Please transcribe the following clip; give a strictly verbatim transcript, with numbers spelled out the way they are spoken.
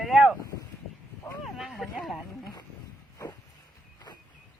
แล้ว โอ้ยนั่งบรรยากาศนี่